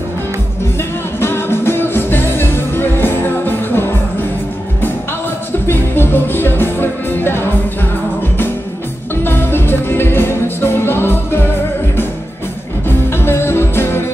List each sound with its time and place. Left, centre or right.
1.2 s music: left
5.7 s music: left
9.2 s music: left
13.2 s music: left